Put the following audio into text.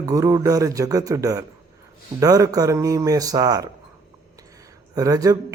ગુરુ ડર જગત ડર, ડર કરની મેં સાર. રજબ.